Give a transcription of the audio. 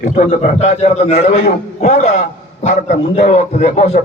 ಎಷ್ಟೊಂದು ಭ್ರಷ್ಟಾಚಾರದ ನಡುವೆಯೂ ಕೂಡ ಭಾರತ ಮುಂದೆ ಹೋಗ್ತದೆ. ಬಹುಶಃ.